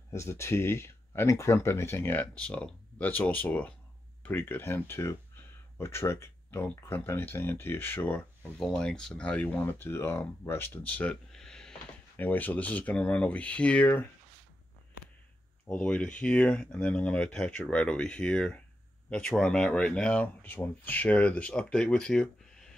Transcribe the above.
Here's the T. I didn't crimp anything yet, so that's also a pretty good hint too, or trick. Don't crimp anything until you're sure of the lengths and how you want it to rest and sit. Anyway, so this is going to run over here, all the way to here, and then I'm going to attach it right over here. That's where I'm at right now. I just wanted to share this update with you.